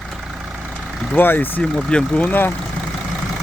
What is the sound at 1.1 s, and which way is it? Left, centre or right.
Speech, left.